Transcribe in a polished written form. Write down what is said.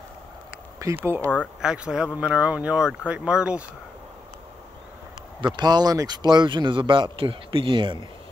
People are actually have them in our own yard, crape myrtles. The pollen explosion is about to begin.